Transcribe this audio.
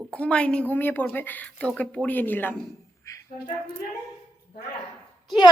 ঘুমাইনি, ঘুমিয়ে পড়বে, তো ওকে পড়িয়ে নিলাম। কি?